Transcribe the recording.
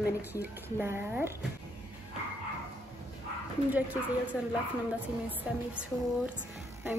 Ben ik hier klaar. Jackie is heel aan het lachen omdat hij mijn stem heeft gehoord. Maar ik